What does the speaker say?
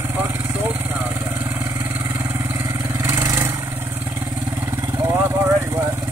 Fucking soaked now again. Oh, I'm already wet.